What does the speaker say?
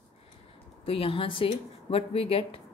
तो यहाँ से what we get?